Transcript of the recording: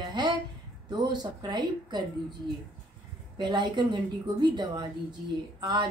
है तो सब्सक्राइब कर दीजिए, बेल आइकन घंटी को भी दबा दीजिए। आज।